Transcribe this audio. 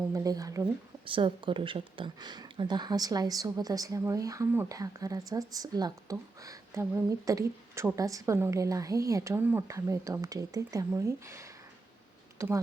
मध्ये घालून सर्व करू शकता. आता हा स्लाइससोबत असल्यामुळे हा मोठ्या आकाराचाच लागतो, त्यामुळे मी तरी छोटाच बनवलेला आहे. ह्याच्याहून मोठा मिळतो आमच्या इथे, त्यामुळे तुम्हाला.